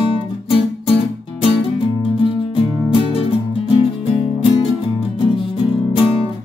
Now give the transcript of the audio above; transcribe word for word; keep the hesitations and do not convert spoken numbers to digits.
(no speech)